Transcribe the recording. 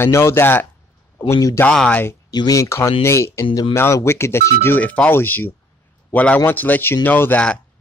I know that when you die, you reincarnate, and the amount of wicked that you do, it follows you. What I want to let you know that